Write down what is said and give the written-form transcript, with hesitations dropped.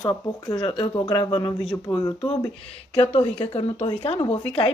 Só porque eu tô gravando um vídeo pro YouTube, que eu tô rica, que eu não tô rica, eu não vou ficar.